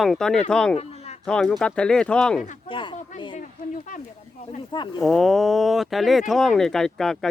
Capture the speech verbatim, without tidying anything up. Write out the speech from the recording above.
ตอนนี้ท้องท้องอยู่กับทะเลทอง จ้าแม่น คนอยู่ฟาร์มเดียวกันพอ เพิ่นอยู่ฟาร์มเดียว โอ้ทะเลทองนี่ก็ก็ก็